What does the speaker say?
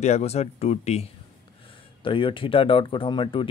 आएको छ? 2t। त यो ठिटा डटको ठाउँमा 2t।